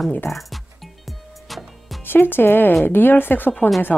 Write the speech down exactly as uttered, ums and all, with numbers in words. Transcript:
합니다. 실제 리얼 색소폰에서.